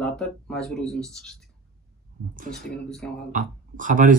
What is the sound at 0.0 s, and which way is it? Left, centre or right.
Speech, centre.